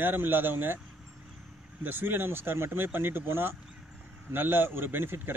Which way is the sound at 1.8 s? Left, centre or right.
Right.